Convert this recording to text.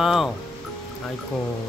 아이고.